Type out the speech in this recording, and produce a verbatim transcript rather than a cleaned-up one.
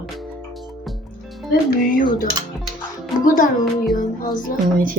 Ve büyüyor da. Bu kadar oluyor en fazla. Evet.